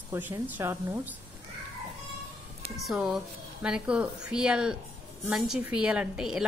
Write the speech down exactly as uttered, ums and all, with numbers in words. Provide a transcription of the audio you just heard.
Questions, short notes. So మనకు fuel, మంచి fuel అంటే ఎలా?